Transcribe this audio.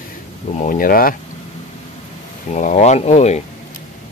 Lu mau nyerah? Ngelawan, oi.